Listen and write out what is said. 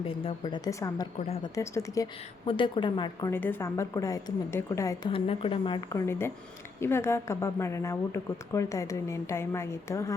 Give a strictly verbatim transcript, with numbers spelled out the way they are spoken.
ಬೆಂದೋಗ್ಬಿಡುತ್ತೆ, ಸಾಂಬಾರು ಕೂಡ ಆಗುತ್ತೆ. ಅಷ್ಟೊತ್ತಿಗೆ ಮುದ್ದೆ ಕೂಡ ಮಾಡ್ಕೊಂಡಿದ್ದೆ, ಸಾಂಬಾರು ಕೂಡ ಆಯಿತು, ಮುದ್ದೆ ಕೂಡ ಆಯಿತು, ಅನ್ನ ಕೂಡ ಮಾಡ್ಕೊಂಡಿದ್ದೆ. ಇವಾಗ ಕಬಾಬ್ ಮಾಡೋಣ, ಊಟ ಕೂತ್ಕೊಳ್ತಾ ಇದ್ರು, ಇನ್ನೇನು ಟೈಮ್ ಆಗಿತ್ತು.